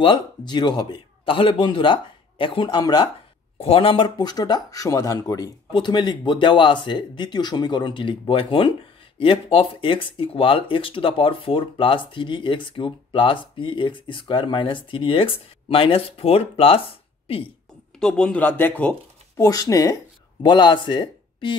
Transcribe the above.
Equal 0 হবে। তাহলে বন্ধুরা, এখন আমরা খ নাম্বার প্রশ্নটা সমাধান করি। প্রথমে লিখব দেওয়া আছে, দ্বিতীয় সমীকরণটি লিখব এখন। F of x equal x to the power 4 plus 3x cube plus p x square minus 3x minus 4 plus p। তো বন্ধুরা দেখো, প্রশ্নে বলা আছে পি।